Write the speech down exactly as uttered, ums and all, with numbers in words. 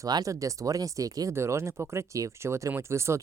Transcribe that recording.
Асфальту для створення стійких дорожніх покриттів, що витримують високі.